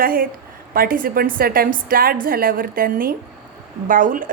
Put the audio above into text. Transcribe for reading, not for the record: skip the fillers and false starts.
आहेत. पार्टिसिपंट्सचा time start झाल्यावर त्यांनी बाऊल.